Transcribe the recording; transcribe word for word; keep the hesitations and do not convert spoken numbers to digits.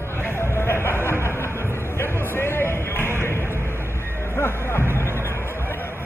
Ya no sé.